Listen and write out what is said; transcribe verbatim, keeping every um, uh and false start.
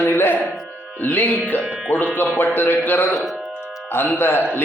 Link கொடுக்கப்பட்டிருக்கிறது. அந்த.